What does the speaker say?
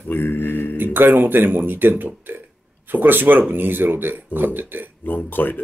1回の表にもう2点取って、そこからしばらく2-0で勝ってて。何回で？